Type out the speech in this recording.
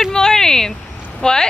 Good morning. What?